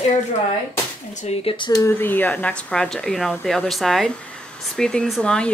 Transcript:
Air dry until you get to the next project, you know, the other side. Speed things along.